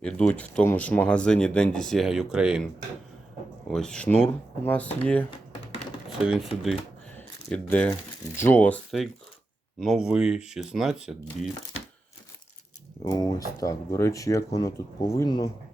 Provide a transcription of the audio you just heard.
Ідуть в тому ж магазині Dendy Sega Ukraine. Ось шнур у нас є. Це він сюди іде. Джойстик новий, 16 біт. Ось так. До речі, як воно тут повинно.